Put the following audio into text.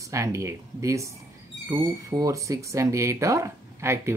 and 8. These 2, 4, 6 and 8 are active.